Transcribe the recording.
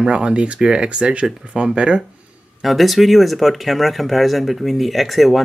On the Xperia XZ should perform better. Now this video is about camera comparison between the XA1